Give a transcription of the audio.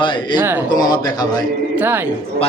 ভাই, এই প্রথম আমার দেখা ভাই। তাই?